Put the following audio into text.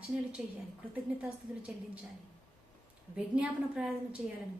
అర్చనలు చేయాలి, కృతజ్ఞతాస్తుతులు చెల్లించాలి, విజ్ఞాపన ప్రార్థన చేయాలని.